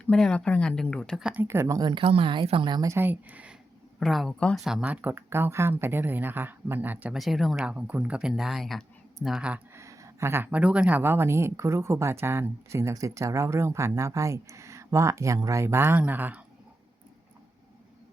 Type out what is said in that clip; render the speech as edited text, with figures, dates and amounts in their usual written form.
ไม่ได้รับพลังงานดึงดูดถ้าให้เกิดบังเอิญเข้ามาให้ฟังแล้วไม่ใช่ เราก็สามารถกดก้าวข้ามไปได้เลยนะคะ มันอาจจะไม่ใช่เรื่องราวของคุณก็เป็นได้ค่ะนะคะ อะค่ะ มาดูกันค่ะว่าวันนี้ครูครูบาอาจารย์สิ่งศักดิ์สิทธิ์จะเล่าเรื่องผ่านหน้าไพ่ ว่าอย่างไรบ้างนะคะ